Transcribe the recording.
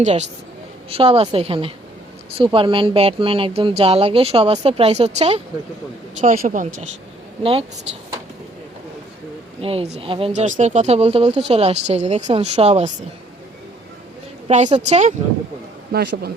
Avengers সব আছে এখানে, সুপারম্যান, ব্যাটম্যান, একদম যা লাগে সব আছে। প্রাইস হচ্ছে 650। নেক্সট, এই যে অ্যাভেঞ্জার্সের কথা বলতে বলতে চলে আসছে, এই যে দেখছেন সব আছে। প্রাইস হচ্ছে 950।